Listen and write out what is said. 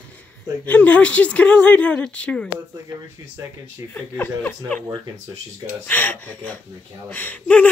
Like And now she's gonna lay down and chew it. Well, it's like every few seconds she figures out it's not working, so she's got to stop, pick it up, and recalibrate. No.